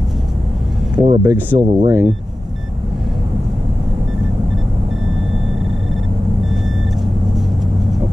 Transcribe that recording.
Or a big silver ring.